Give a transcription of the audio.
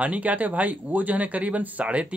कहानी क्या थे भाई, वो जो है ना करीबन 3.5